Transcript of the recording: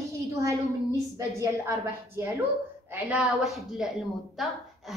يحيدوها له من النسبة ديال الأرباح ديالو على واحد المدة.